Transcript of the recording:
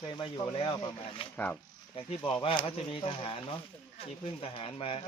เคยมาอยู่แล้วประมาณนี้ ครับ อย่างที่บอกว่าเขาจะมีทหารเนาะมีพึ่งทหารมา